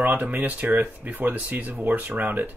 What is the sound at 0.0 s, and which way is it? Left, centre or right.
Speech, right.